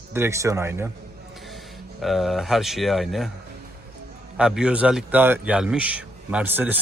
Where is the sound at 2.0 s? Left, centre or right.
Centre.